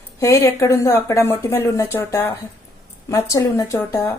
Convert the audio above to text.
Hair ఎక్కడుందో అక్కడ, మొటిమలు ఉన్న చోట, మచ్చలు ఉన్న చోట.